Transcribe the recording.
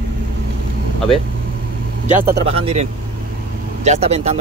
A ver. Ya está trabajando, miren. Ya está aventando.